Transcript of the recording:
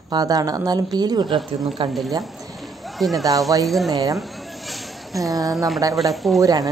അപ്പോൾ അതാണ്. എന്നാലും പീലി വിടർത്തിയൊന്നും കണ്ടില്ല. പിന്നെ ദാ വൈകുന്നേരം നമ്മുടെ ഇവിടെ പൂരാണ്.